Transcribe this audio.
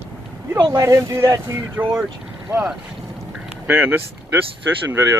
You don't let him do that to you, George. What? Man, this fishing video.